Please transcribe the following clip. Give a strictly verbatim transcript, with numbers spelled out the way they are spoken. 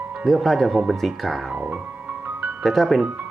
เนื้อพระยังคงเป็นสีขาว แต่ถ้าเป็น